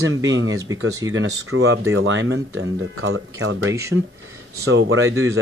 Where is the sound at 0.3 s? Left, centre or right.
Right.